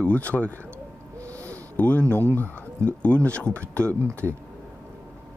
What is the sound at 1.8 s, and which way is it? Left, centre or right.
Speech, left.